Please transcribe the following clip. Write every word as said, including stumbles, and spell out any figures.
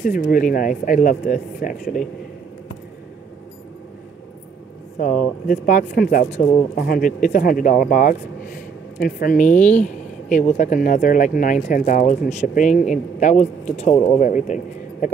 This is really nice. I love this, actually. So this box comes out to a hundred. It's a hundred dollar box. And for me, it was like another like nine, ten dollars in shipping. And that was the total of everything. Like